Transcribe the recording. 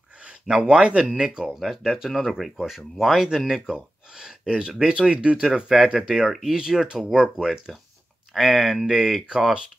Now, why the nickel? That's another great question. Why the nickel? Is basically due to the fact that they are easier to work with and they cost